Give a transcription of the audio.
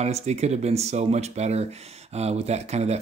Honest, it could have been so much better with that kind of that.